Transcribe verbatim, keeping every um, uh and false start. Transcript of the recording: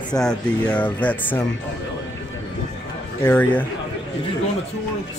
Inside the uh, VATSIM area. Did you go on the tour?